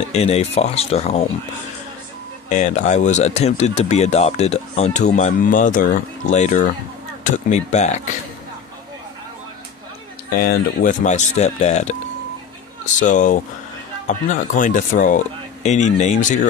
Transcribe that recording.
in a foster home, and I was attempted to be adopted until my mother later took me back, and with my stepdad. So I'm not going to throw any names here.